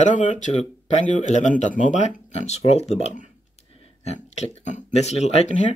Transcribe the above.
Head over to pangu11.mobi and scroll to the bottom. And click on this little icon here.